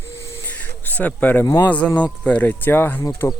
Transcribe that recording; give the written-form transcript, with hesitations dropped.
Все перемазано, перетягнуто.